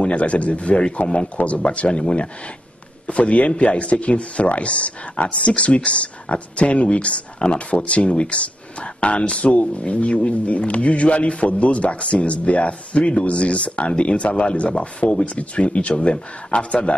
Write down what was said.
As I said, is a very common cause of bacterial pneumonia. For the MPI, it's taken thrice, at 6 weeks, at 10 weeks, and at 14 weeks. And so usually for those vaccines, there are 3 doses and the interval is about 4 weeks between each of them. After that,